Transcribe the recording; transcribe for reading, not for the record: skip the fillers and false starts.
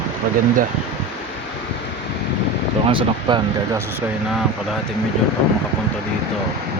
Maganda. So nga sa Nacpan, gagastos kayo ng kalahating milyon para makapunta dito.